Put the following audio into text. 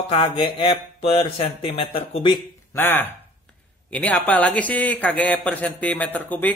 KGF per cm kubik. Nah, ini apa lagi sih KGF per cm kubik?